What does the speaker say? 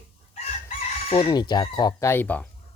ฝุ่นนี่จากคอกไก่บ่